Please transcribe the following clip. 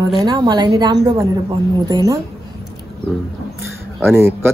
हुँदैन, मलाई नि राम्रो भनेर भन्नु हुँदैन। अनि।